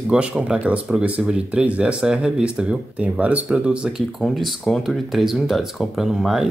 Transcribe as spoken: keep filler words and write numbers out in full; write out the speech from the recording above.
Gosta de comprar aquelas progressivas de três, essa é a revista, viu? Tem vários produtos aqui com desconto de três unidades. Comprando mais